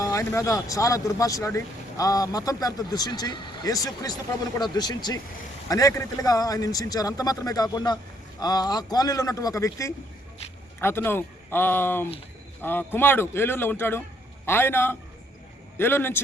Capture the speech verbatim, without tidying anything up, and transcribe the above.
ఆయన మీద చాలా దుర్భాషలాడి, ఆ మతం పేరుతో దూషించి, యేసుక్రీస్తు ప్రభుని కూడా దూషించి అనేక రీతిలుగా ఆయన హింసించారు. అంత మాత్రమే కాకుండా ఆ కాలనీలో ఉన్నటువంటి ఒక వ్యక్తి, అతను కుమారుడు ఏలూరులో ఉంటాడు. ఆయన ఏలూరు నుంచి.